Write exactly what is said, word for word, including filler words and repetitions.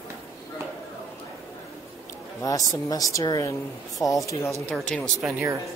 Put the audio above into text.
Last semester in fall of two thousand thirteen was spent here.